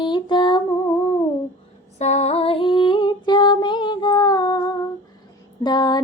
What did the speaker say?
గీతము సాహిత్యమేగా.